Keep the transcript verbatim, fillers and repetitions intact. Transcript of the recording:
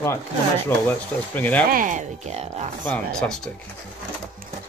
Right, come on, let's roll. Let's, let's bring it out. There we go. That's Fantastic.